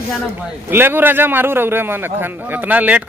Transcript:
लेगू राजा मारू रउरे मन एखन इतना लेट।